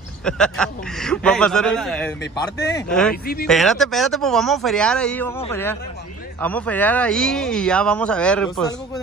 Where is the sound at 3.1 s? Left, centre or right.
Left.